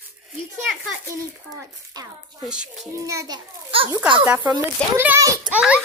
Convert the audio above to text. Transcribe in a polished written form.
You can't cut any parts out. Yes, you can. No, that. You got that from the dentist.